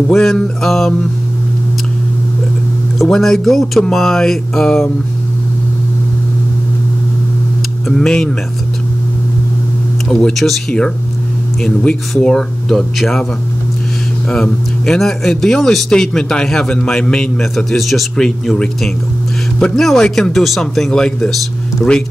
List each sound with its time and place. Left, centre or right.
0.1 s speech: centre
3.0 s speech: centre
7.9 s speech: centre
10.3 s speech: centre
11.6 s speech: centre
14.3 s speech: centre